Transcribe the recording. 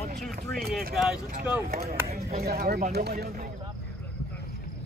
1, 2, 3 here, guys. Let's go. Worry about nobody else making.